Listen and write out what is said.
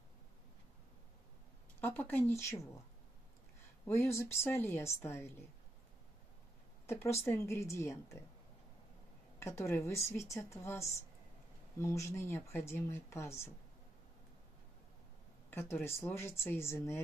А пока ничего. Вы ее записали и оставили. Это просто ингредиенты, которые высветят в вас нужный необходимый пазл, который сложится из энергии.